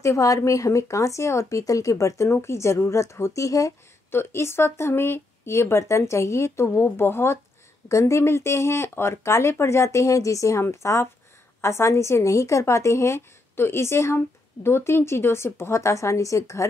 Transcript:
त्यौहार में हमें कांसे और पीतल के बर्तनों की ज़रूरत होती है, तो इस वक्त हमें ये बर्तन चाहिए तो वो बहुत गंदे मिलते हैं और काले पड़ जाते हैं, जिसे हम साफ आसानी से नहीं कर पाते हैं। तो इसे हम 2-3 चीज़ों से बहुत आसानी से घर